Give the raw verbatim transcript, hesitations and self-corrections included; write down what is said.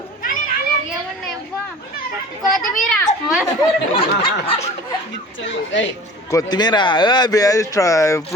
ఏమున్నాయి అబ్బా? కొత్తిమీర. కొత్తిమీర.